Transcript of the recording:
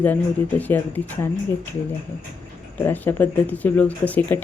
Design होती तशी अगदी छान घेतलेली आहे. तर अशा पद्धतीचे ब्लाऊज कसे कटिंग.